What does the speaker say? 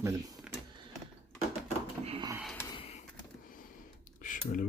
Şöyle.